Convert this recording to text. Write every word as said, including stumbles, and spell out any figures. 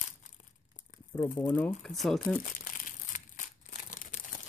Pro bono consultant.